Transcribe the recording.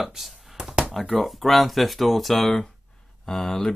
I got Grand Theft Auto, Liberty.